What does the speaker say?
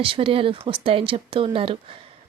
ఐశ్వర్యాలు వస్తాయని చెప్తూ ఉన్నారు.